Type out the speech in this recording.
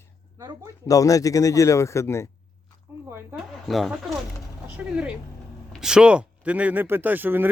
На роботі? Да, в неї тільки неділя вихідний. Онлайн, так? Да. Патрон, а що він рив? Що? Ти не питай, що він.